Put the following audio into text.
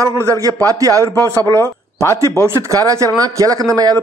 జరిగే పార్టీ ఆవిర్భావ సభలో పార్టీ భవిష్యత్ కార్యాచరణ, కీలక నిర్ణయాలు.